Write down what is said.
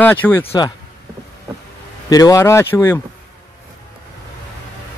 Переворачивается. Переворачиваем.